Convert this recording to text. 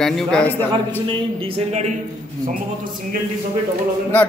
Brand new tyre. দেখার কিছু নেই, ডিসের গাড়ি, সম্ভবত সিঙ্গেল ডিস হবে, ডবল হবে না।